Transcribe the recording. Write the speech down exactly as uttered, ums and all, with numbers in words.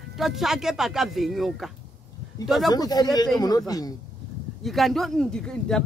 Totsvake pakabve nyoka. Toda kuzive Munodini? Ikando.